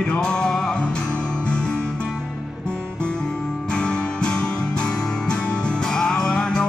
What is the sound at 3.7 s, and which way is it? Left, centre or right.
Music, centre.